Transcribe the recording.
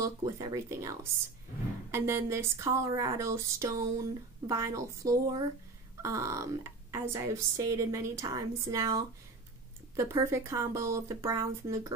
Look with everything else. And then this Colorado stone vinyl floor, as I've stated many times now, the perfect combo of the browns and the